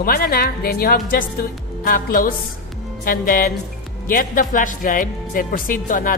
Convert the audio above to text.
Humana na, then you have just to close and then get the flash drive, then proceed to another.